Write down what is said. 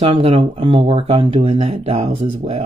So I'm gonna work on doing that, dolls, as well.